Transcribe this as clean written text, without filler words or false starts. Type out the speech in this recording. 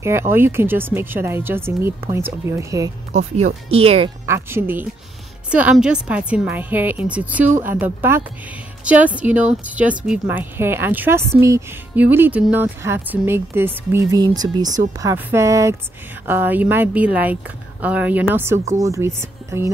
Ear, or you can just make sure that it's just the midpoint of your hair, of your ear actually. So I'm just parting my hair into two at the back, just, you know, to just weave my hair. And trust me, you really do not have to make this weaving to be so perfect. You might be like, you're not so good with